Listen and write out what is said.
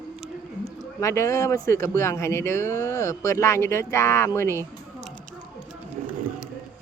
มาเด้อ มาซื้อกระเบื้องให้แหน่เด้อ เปิดร้านอยู่เด้อจ้ามื้อนี้